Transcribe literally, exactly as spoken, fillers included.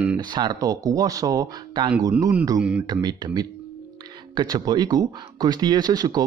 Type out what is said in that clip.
Sarta kuwasa kanggo nundung demit-demit. Kejaba iku, Gusti Yesus uga.